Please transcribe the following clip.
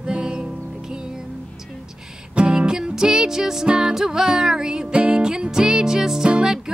They can teach us not to worry. They can teach us to let go.